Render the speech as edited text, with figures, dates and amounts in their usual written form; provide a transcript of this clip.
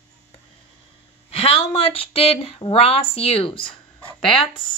How much did Ross use? That's